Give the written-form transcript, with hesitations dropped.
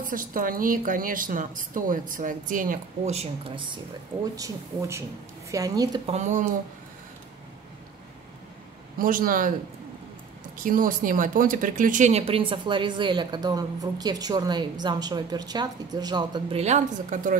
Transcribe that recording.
Что они, конечно, стоят своих денег, очень красивые, очень-очень. Фианиты, по-моему, можно кино снимать. Помните «Приключения принца Флоризеля», когда он в руке в черной замшевой перчатке держал этот бриллиант, за который